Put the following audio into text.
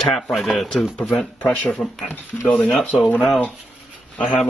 tap right there to prevent pressure from building up. So now I have